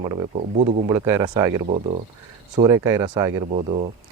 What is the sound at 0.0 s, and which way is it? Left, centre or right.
Speech, centre.